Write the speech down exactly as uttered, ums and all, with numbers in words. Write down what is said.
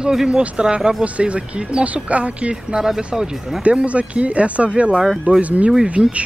Resolvi mostrar pra vocês aqui o nosso carro aqui na Arábia Saudita, né? Temos aqui essa Velar dois mil e vinte.